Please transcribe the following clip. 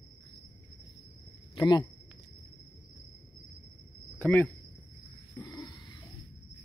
Come on. Come here.